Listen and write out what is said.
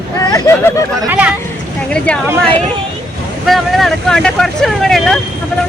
അല്ല, ഞങ്ങള് ജാമായി. ഇപ്പൊ നമ്മള് നടക്കുവാണ്ട്, കുറച്ച് ദൂരം കൂടെ ഉള്ളു. അപ്പൊ നമ്മൾ.